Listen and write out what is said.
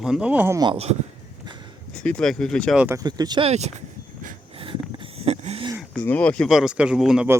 Нового мало. Світло як виключали, так виключають. З нового хіба розкажу, був на базарі.